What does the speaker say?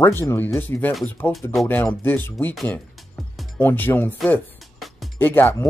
Originally, this event was supposed to go down this weekend on June 5th. It got moved.